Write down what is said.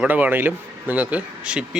എവിടെ വേണമെങ്കിലും നിങ്ങൾക്ക് ഷിപ്പ്.